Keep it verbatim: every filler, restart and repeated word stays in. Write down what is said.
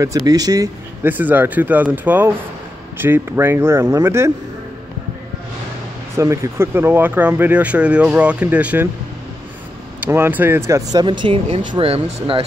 Mitsubishi. This is our two thousand twelve Jeep Wrangler Unlimited. So I'll make a quick little walk around video, show you the overall condition. I want to tell you it's got seventeen inch rims, and I